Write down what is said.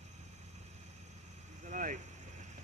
He's alive.